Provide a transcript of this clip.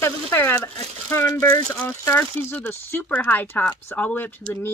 That was a pair of Converse All-Stars. These are the super high tops all the way up to the knee.